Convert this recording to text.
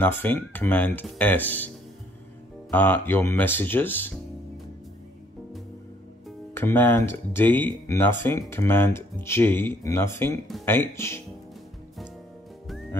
Nothing. Command S are your messages. Command D, nothing. Command G, nothing. H.